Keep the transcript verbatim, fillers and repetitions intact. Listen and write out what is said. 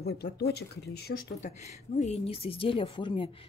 Платочек или еще что-то. Ну и низ изделия в форме